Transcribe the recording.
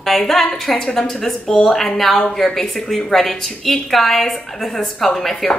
I then transfer them to this bowl, and now we are basically ready to eat, guys. This is probably my favorite